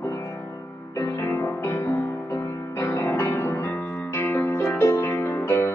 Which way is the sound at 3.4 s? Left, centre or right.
Left.